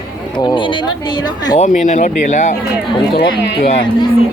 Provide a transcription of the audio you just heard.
โอ้ มีในรสดีแล้วค่ะ โอ้มีในรสดีแล้วผงชูรสเกลือ